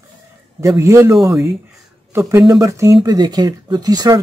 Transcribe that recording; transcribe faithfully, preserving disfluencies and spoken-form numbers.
जब ये लो हुई तो पिन नंबर तीन पे देखें, जो तीसरा।